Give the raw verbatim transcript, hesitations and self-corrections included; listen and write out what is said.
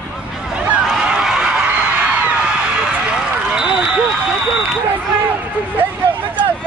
There you go. Good job.